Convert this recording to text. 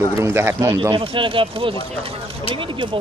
Ugrunk, de hát mondom. De most legalább pozitív. Még mindig jobban.